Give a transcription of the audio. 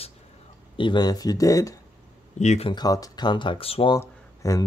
Even if you did, you can contact Swann and